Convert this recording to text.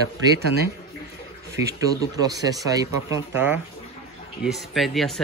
Preta, né? Fiz todo o processo aí para plantar. E esse pé de